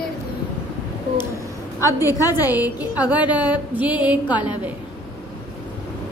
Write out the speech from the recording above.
अब देखा जाए कि अगर ये एक कॉलम है।